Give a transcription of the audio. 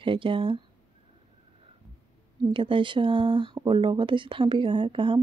Khaikha. Hwnkhe teisa ulo khe teisa thangphikha kaham.